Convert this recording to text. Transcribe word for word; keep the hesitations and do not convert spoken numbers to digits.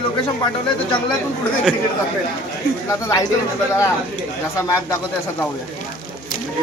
Location पाठवलंय तर जंगलातून पुढे तिकडे जातोय. म्हटलं आता जायचं, म्हटलं जरा जसा मॅप दाखवतोय असा जाऊया.